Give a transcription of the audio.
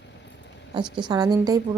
আজকে সারাদিনটাই পুরো।